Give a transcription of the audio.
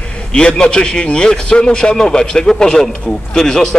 I jednocześnie nie chcą uszanować tego porządku, który został.